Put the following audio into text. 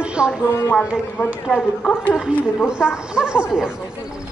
Chandon avec vodka de Coquerie, le dossard 61.